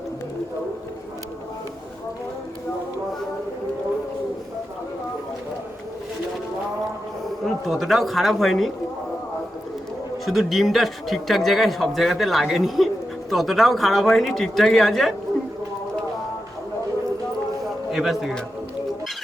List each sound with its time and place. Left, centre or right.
7.4 s a man's voice: centre
10.2 s a man's voice: centre
17.9 s a man's voice: centre